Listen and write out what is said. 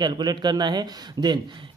Calculate करना है। Then.